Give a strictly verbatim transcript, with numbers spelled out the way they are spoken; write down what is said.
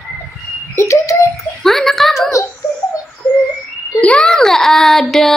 Itu itu itu. Mana kamu? Ya nggak ada.